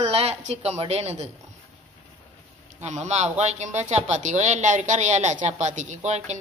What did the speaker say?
ഉള്ള ചിക്കൻ വടയാണിത്. നമ്മൾ മാവ് കുഴയ്ക്കുമ്പോൾ ചപ്പാത്തി കുഴ എല്ലാവർക്കും അറിയാമല്ലോ, ചപ്പാത്തിക്ക് കുഴക്കേണ്ട.